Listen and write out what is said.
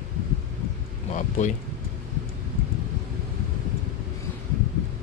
Maapoy.